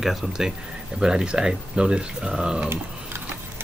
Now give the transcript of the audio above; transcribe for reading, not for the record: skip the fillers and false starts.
Got something, but I noticed.